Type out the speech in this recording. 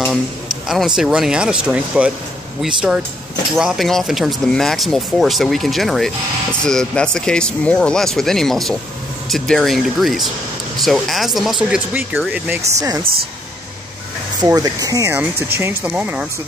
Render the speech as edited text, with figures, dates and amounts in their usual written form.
I don't want to say running out of strength, but we start dropping off in terms of the maximal force that we can generate. That's the case more or less with any muscle to varying degrees. So as the muscle gets weaker, it makes sense for the cam to change the moment arm so